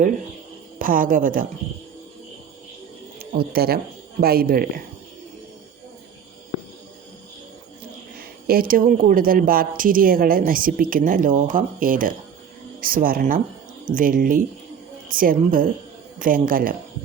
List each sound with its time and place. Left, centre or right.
0.8 s speech: right
3.2 s speech: right
8.4 s speech: right